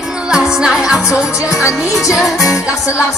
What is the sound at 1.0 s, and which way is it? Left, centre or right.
Music, left.